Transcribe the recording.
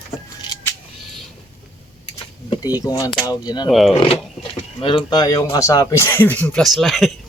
Biti ko nga ang tawag dyan, ano? Wow. Meron tayong Asapi Saving Flashlight.